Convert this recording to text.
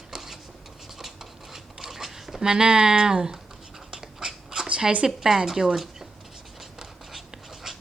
มะนาว ใช้ 18 หยด